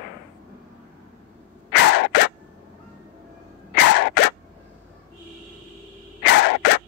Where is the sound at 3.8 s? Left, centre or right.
Left.